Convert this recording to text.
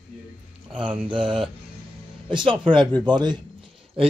And it's not for everybody.